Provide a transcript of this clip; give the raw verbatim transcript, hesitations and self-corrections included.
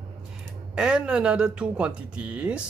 And another two quantities.